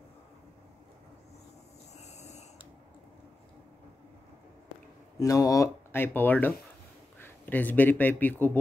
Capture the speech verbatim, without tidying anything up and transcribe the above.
Now I powered up Raspberry Pi Pico.